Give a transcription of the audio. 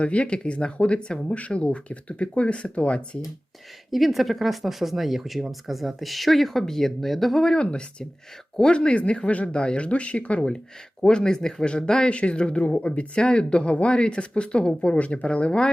Який знаходиться в мишеловці, в тупіковій ситуації. І він це прекрасно осознає, хочу вам сказати. Що їх об'єднує? Договоренності. Кожний з них вижидає, ждущий король. Кожний з них вижидає, щось друг другу обіцяють, договарюються, з пустого в порожнє переливають.